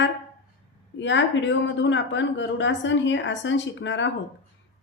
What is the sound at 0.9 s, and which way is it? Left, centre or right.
Speech, left.